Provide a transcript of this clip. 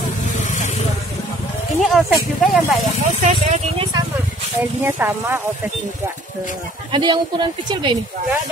Ini all size juga ya Mbak ya? All size, LD-nya sama. LD-nya sama, all size juga. Tuh. Ada yang ukuran kecil gak ini? Nggak ada.